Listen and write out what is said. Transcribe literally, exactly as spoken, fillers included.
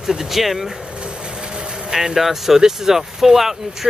To the gym, and uh, so this is a full out nutrition.